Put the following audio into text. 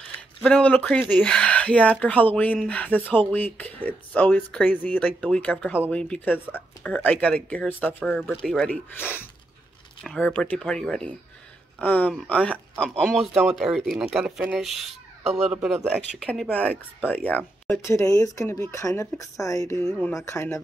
It's been a little crazy. Yeah, after Halloween, this whole week, it's always crazy, like the week after Halloween, because I gotta get her stuff for her birthday ready. Her birthday party ready. I'm almost done with everything. I gotta finish a little bit of the extra candy bags, but yeah. But today is gonna be kind of exciting. Well, not kind of.